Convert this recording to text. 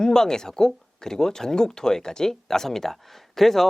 동방에 서고 그리고 전국 투어에까지 나섭니다. 그래서